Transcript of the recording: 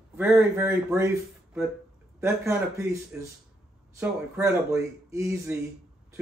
Very, very brief, but that kind of piece is so incredibly easy.